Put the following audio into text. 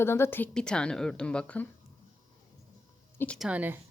Da tek bir tane ördüm bakın. İki tane.